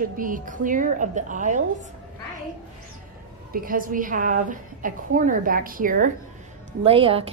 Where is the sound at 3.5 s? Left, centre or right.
Right.